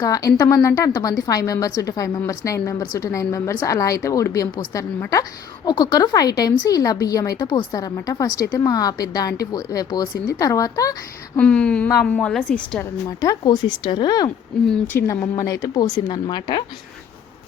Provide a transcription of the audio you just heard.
ఎంతమంది అంటే అంతమంది, 5 మెంబర్స్ ఉంటే 5 మెంబర్స్, 9 మెంబర్స్ ఉంటే 9 మెంబర్స్, అలా అయితే ఓడి బియ్యం పోస్తారనమాట. ఒక్కొక్కరు 5 టైమ్స్ ఇలా బియ్యం అయితే పోస్తారనమాట. ఫస్ట్ అయితే మా పెద్ద ఆంటీ పోసింది. తర్వాత మా అమ్మ వాళ్ళ సిస్టర్ అనమాట, కో సిస్టర్ చిన్నమ్మమ్మనైతే పోసిందనమాట.